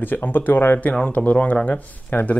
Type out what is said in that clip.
51,450 ரூபாங்கிறாங்க. எனக்கு தெரிஞ்சு.